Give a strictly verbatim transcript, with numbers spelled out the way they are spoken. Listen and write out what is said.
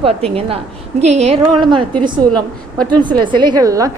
பார்த்தீங்கன்னா இங்கே ஏராளமான திரிசூலம் மற்றும் சில சிலைகள் எல்லாம்.